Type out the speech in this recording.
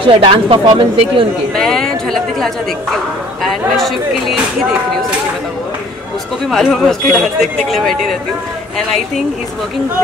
Dance performance देखी उनकी? मैं झलक दिखला जा देखती हूँ एंड मैं शिव के लिए ही देख रही हूँ, सच्ची बताऊँ तो। उसको भी मालूम है, मैं उसके डांस देखने के लिए बैठी रहती हूँ and I think he is working.